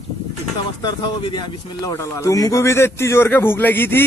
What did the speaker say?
इतना मस्तर था वो भी यहाँ बिस्मिल्लाह होटल वाला। तुमको भी तो इतनी जोर के भूख लगी थी।